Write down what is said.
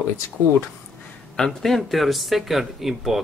It's good. And then there is second important.